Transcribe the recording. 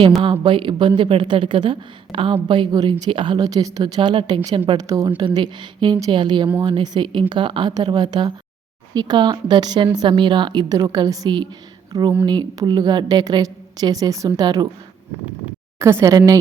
ఆ అబ్బాయి ఇబ్బంది పెడతాడు కదా, ఆ అబ్బాయి గురించి ఆలోచిస్తూ చాలా టెన్షన్ పడుతూ ఉంటుంది. ఏం చేయాలి ఏమో అనేసి. ఇంకా ఆ తర్వాత ఇక దర్శన్ సమీరా ఇద్దరు కలిసి రూమ్ని ఫుల్గా డెకరేట్ చేసేస్తుంటారు. ఇక శరణ్య.